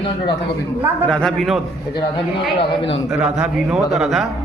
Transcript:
Radha Binod. Radha Binod. Radha Binod, Radha Radha Binod. Radha Binod, Radha.